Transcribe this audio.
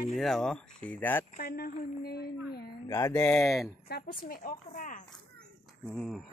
Nila oh, see that? Panahon ngayon yan. Garden. Tapos may okra.